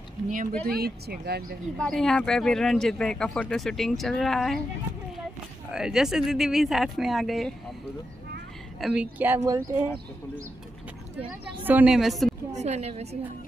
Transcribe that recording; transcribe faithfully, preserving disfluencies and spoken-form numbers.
અહીંયા બધું ઈ જ છે ગાર્ડન. यहाँ पे अभी रणजीत भाई का फोटो शूटिंग चल रहा है और जैसे दीदी भी साथ में आ गए। अभी क्या बोलते हैं, सोने में सोने में।